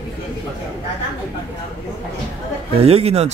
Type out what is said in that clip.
예, 여기는.